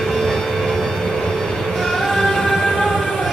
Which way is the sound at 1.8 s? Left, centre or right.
Centre.